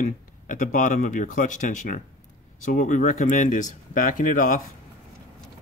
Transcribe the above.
At the bottom of your clutch tensioner. So what we recommend is backing it off.